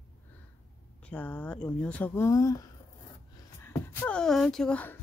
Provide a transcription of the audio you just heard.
자, 요 녀석은 제가.